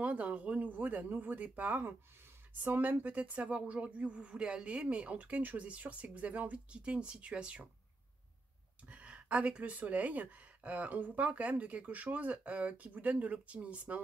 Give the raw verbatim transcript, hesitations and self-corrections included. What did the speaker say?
D'un renouveau, d'un nouveau départ, sans même peut-être savoir aujourd'hui où vous voulez aller, mais en tout cas, une chose est sûre, c'est que vous avez envie de quitter une situation. Avec le soleil, euh, on vous parle quand même de quelque chose euh, qui vous donne de l'optimisme, hein.